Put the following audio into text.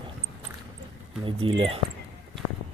Неділя.